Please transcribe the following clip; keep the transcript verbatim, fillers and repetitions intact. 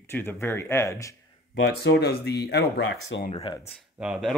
to the very edge, but so does the Edelbrock cylinder heads. Uh, the